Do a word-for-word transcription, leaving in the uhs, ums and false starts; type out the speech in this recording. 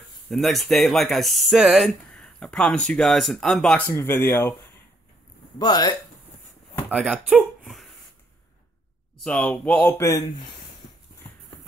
The next day, like I said, I promised you guys an unboxing video, but I got two. So we'll open.